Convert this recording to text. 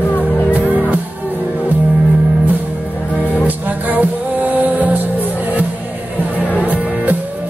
It's like I wasn't there.